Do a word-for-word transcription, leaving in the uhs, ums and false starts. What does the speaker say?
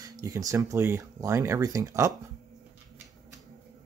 You can simply line everything up.